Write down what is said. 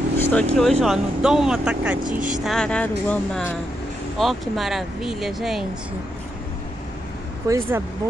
Estou aqui hoje, ó, no Dom Atacadista Araruama. Ó, que maravilha, gente. Coisa boa.